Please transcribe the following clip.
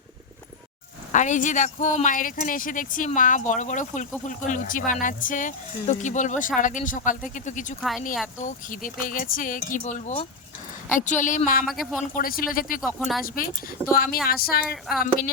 আর এই যে দেখো মায়ের এখানে এসে দেখছি মা বড় বড় ফুলকো ফুলকো লুচি বানাচ্ছে। তো কি বলবো, সারাদিন সকাল থেকে তো কিছু খাইনি, এত খিদে পেয়ে গেছে কি বলবো। অ্যাকচুয়ালি মা আমাকে ফোন করেছিল যে তুই কখন আসবি, তো আমি আসার মিনিট।